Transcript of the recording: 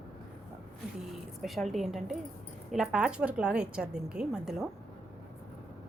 ఇది స్పెషాలిటీ ఏంటంటే ఇలా ప్యాచ్ వర్క్ లాగా ఇచ్చారు దీనికి మధ్యలో.